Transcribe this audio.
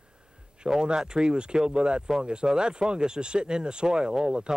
Showing that tree was killed by that fungus. Now that fungus is sitting in the soil all the time.